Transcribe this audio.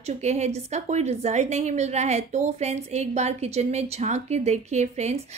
चुके हैं जिसका कोई रिजल्ट नहीं मिल रहा है, तो फ्रेंड्स एक बार किचन में झांक के देखिए फ्रेंड्स।